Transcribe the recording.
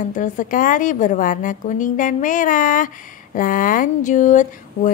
Mantul sekali, berwarna kuning dan merah. Lanjut.